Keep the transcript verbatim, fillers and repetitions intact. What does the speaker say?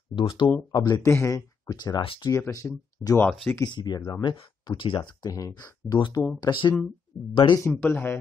दोस्तों, अब लेते हैं कुछ राष्ट्रीय प्रश्न जो आपसे किसी भी एग्जाम में पूछे जा सकते हैं। दोस्तों, प्रश्न बड़े सिंपल है।